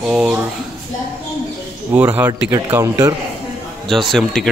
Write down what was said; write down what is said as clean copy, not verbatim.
और वो रहा टिकट काउंटर जहाँ से हम टिकट।